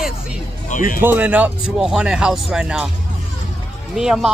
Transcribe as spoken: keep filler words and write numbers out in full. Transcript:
We Oh, yeah. pulling up to a haunted house right now. Me and my